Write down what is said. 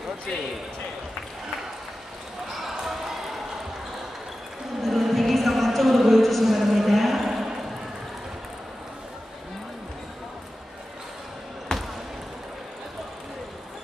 그렇지. 분들은 대기석 안쪽으로 모여주시기 바랍니다.